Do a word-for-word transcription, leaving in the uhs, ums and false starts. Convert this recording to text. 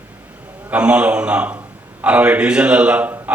ఖమ్మంలో ఉన్న అరవై డివిజన్లల్లో.